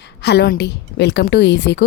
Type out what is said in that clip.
Hello అండి, welcome to easy cook.